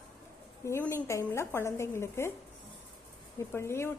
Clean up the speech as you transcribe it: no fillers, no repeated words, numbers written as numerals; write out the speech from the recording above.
Evening டைமில் குழந்தைங்களுக்கு இப்போ லீவு.